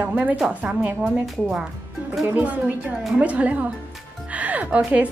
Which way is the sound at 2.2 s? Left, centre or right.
Right.